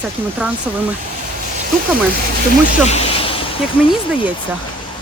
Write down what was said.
Всякими трансовими штуками, тому що, як мені здається,